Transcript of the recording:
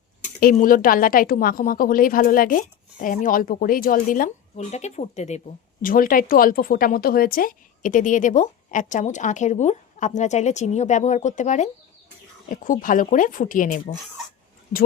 এই মূলোর ডালনাটা একটু মাখো মাখো হলেই ভালো লাগে, তাই আমি অল্প করেই জল দিলাম। ঝোলটাকে ফুটতে দেব। ঝোলটা একটু অল্প ফোটা মতো হয়েছে, এতে দিয়ে দেব 1 চামচ আখের গুড়। আপনারা চাইলে চিনিও ব্যবহার করতে পারেন। খুব ভালো করে ফুটিয়ে নেব।